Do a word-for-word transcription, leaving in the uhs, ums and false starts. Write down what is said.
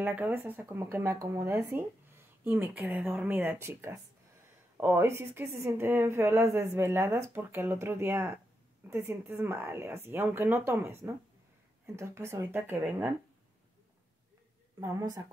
La cabeza, o sea, como que me acomodé así y me quedé dormida, chicas. Ay, sí es que se sienten bien feo las desveladas porque al otro día te sientes mal, así, aunque no tomes, ¿no? Entonces, pues ahorita que vengan, vamos a